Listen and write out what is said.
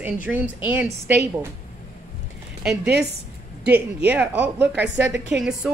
and dreams and stable. And this didn't, yeah, oh, look, I said the King of Swords.